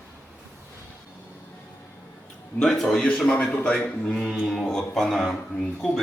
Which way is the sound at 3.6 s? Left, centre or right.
Left.